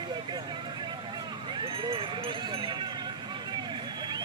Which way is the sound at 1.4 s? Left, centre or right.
Right.